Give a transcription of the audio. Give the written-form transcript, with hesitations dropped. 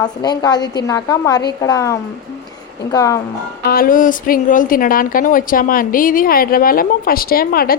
అసలే ఇంకా అది తిన్నాక మరి ఇక్కడ ఇంకా ఆలు స్ప్రింగ్ రోల్ తినడానికని వచ్చామండి. ఇది హైదరాబాద్లో మేము ఫస్ట్ టైం మాట.